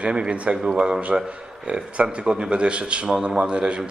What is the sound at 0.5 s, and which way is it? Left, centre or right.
A man's voice, centre.